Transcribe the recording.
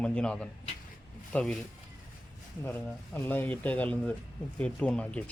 மஞ்சுநாதன் தவில் பாருங்க, எல்லாம் 8.15 இப்போ 8:01 ஆக்கியாச்சு.